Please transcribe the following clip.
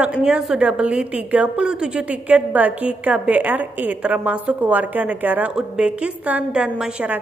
Pihaknya sudah beli 37 tiket bagi KBRI termasuk warga negara Uzbekistan dan masyarakat.